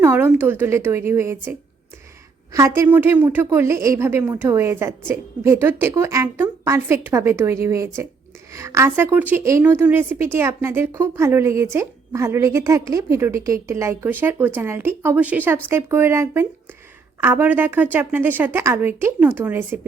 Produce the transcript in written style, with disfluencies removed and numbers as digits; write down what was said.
নরম তুলতুলে তৈরি হয়েছে। হাতের মুঠোয় মুঠো করলে এইভাবে মুঠো হয়ে যাচ্ছে, ভেতর থেকেও একদম পারফেক্টভাবে তৈরি হয়েছে। আশা করছি এই নতুন রেসিপিটি আপনাদের খুব ভালো লেগেছে। ভালো লেগে থাকলে ভিডিওটিকে একটি লাইক ও শেয়ার ও চ্যানেলটি অবশ্যই সাবস্ক্রাইব করে রাখবেন। আবারও দেখা হচ্ছে আপনাদের সাথে আরও একটি নতুন রেসিপি।